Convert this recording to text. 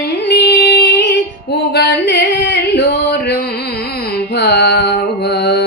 எண்ணி உகந்தெல்லோரும் பாவாய்.